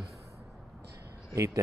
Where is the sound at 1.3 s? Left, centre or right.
Right.